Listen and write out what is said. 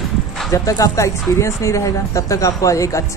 जब तक आपका एक्सपीरियंस नहीं रहेगा तब तक आपको एक अच्छा।